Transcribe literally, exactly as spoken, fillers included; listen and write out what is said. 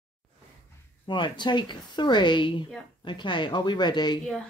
Right, take three. Yeah. Okay, are we ready? Yeah.